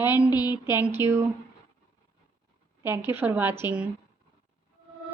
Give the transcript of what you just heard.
Bye అండి. Thank you. Thank you for watching.